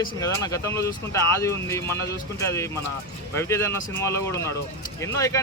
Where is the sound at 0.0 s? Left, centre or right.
Centre.